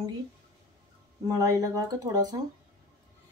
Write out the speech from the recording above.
मलाई लगा के थोड़ा सा।